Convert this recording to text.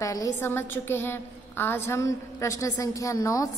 पहले ही समझ चुके हैं। आज हम प्रश्न संख्या 9।